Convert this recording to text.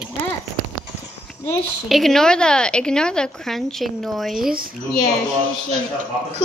That. This. Ignore the crunching noise. Yeah, she.